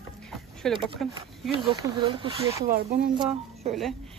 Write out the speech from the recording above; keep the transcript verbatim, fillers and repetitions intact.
Şöyle bakın, yüz dokuz liralık bir fiyatı var bunun da. Şöyle.